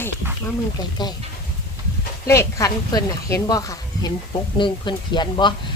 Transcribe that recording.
มาเบิ่งใกล้ๆ เลขขันเพิ่นน่ะ เห็นบ่ค่ะ เห็น 61 เพิ่นเขียนบ่